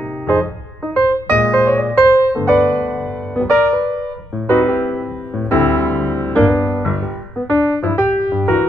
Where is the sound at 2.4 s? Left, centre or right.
Left.